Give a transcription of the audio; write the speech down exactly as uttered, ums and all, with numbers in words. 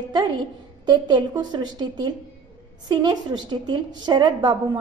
तरी ते तेलुगू सृष्टीतील, सिनेसृष्टीतील शरद बाबू.